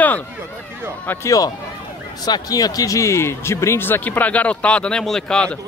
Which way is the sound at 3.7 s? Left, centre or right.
Left.